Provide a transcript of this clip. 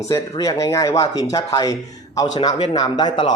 เซตเรียกง่ายๆว่าทีมชาติไทยเอาชนะเวียดนามได้ตลอด